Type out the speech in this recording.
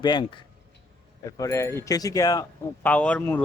Bank. এরপরে এটা হচ্ছে গিয়া পাওয়ার মুড়।